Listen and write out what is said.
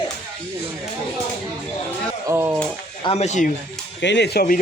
အော်အားမရှိဘူး။ဂိမ်းတွေဆော့ပြီး။